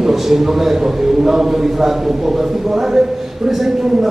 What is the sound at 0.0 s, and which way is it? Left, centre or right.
A man's voice, centre.